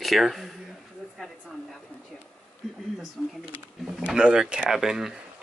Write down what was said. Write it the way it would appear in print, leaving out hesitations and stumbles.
Here. Because it's got its own bathroom too. This one can be. Another cabin.